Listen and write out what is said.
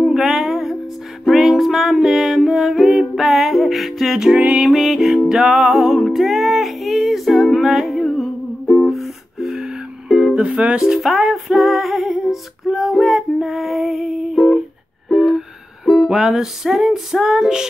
Grass brings my memory back to dreamy dog days of my youth. The first fireflies glow at night while the setting sun.